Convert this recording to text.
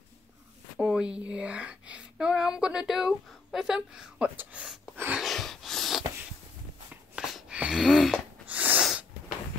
Oh yeah. You know what I'm gonna do with him? What?